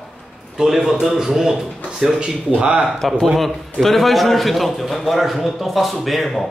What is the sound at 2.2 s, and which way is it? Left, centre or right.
Speech, right.